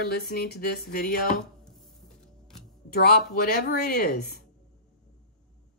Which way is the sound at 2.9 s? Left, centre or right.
Left.